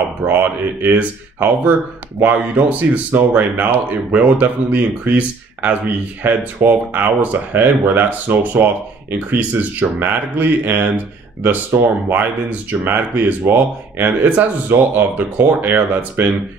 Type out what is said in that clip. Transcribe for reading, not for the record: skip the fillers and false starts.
Broad it is. However, while you don't see the snow right now, it will definitely increase as we head 12 hours ahead, where that snow swath increases dramatically and the storm widens dramatically as well. And it's as a result of the cold air that's been